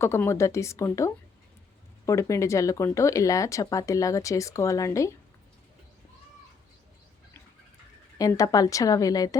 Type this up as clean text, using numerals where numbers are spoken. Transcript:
ఒక్కొక్క ముద్ద తీసుకుంటూ పొడిపిండి జల్లుకుంటూ ఇలా చపాతీలాగా చేసుకోవాలండి. ఎంత పల్చగా వీలైతే.